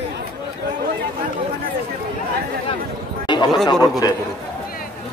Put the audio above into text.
গরু গরু গরু গরু।